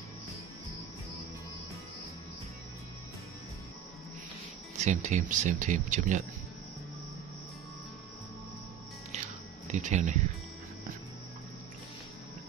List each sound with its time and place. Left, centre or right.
4.8 s speech: right
9.7 s speech: right